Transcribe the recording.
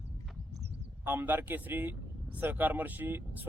आमदार केसरी सहकार महर्षी.